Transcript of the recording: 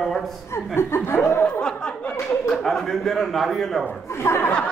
Awards and then there are Nariyal Awards.